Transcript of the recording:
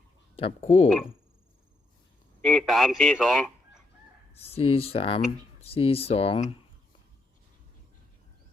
จับคู่ 43 42 43 42